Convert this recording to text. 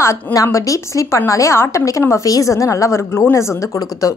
நம்ம deep sleep பண்ணாலே ஆட்டோமேட்டிக்காக நம்ம ஃபேஸ் வந்து நல்லா ஒரு க்ளோனஸ் வந்து கொடுக்கும்.